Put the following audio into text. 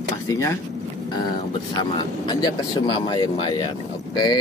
Pastinya bersama Anjakesuma Mayang-Mayang. Oke.